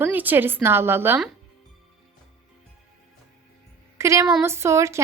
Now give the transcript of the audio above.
İçerisine alalım. Kremamız soğurken